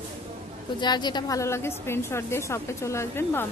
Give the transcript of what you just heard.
তো যার যেটা ভালো লাগে স্ক্রিনশট দিয়ে শপে চলে আসবেন বা।